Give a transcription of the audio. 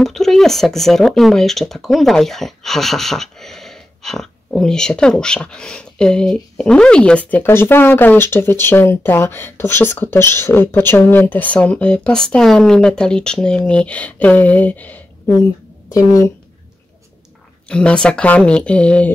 Który jest jak zero i ma jeszcze taką wajchę. Ha, ha, ha. Ha, u mnie się to rusza. No i jest jakaś waga jeszcze wycięta. To wszystko też pociągnięte są pastami metalicznymi, tymi mazakami.